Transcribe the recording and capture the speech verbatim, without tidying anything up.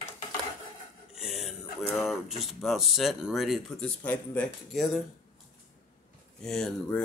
And we are just about set and ready to put this piping back together. And we're